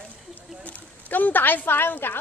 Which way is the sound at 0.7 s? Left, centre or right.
Left.